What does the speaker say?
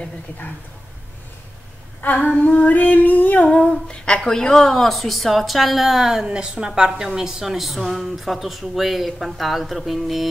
Perché tanto. Amore mio! Ecco, io sui social nessuna parte ho messo nessuna foto sue e quant'altro, quindi.